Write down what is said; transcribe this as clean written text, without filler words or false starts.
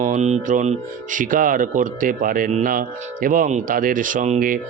আমন্ত্রণ স্বীকার করতে পারেন না এবং তাদের সঙ্গে।